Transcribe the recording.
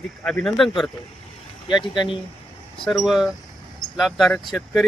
अभिनंदन करतो. या ठिकाणी सर्व लाभधारक शेतकरी.